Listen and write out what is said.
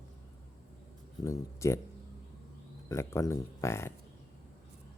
17 และก็ 18